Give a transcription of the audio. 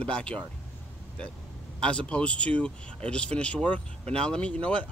The backyard. That, as opposed to, I just finished work, but now let me, you know what?